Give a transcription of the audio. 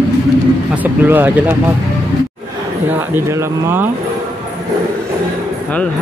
Masuk dulu aja lah mall. Ya, di dalam mall.